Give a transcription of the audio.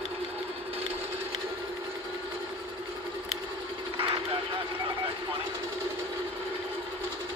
Dispatch, I have the suspect 20.